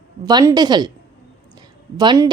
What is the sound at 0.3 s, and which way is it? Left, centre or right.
Speech, centre.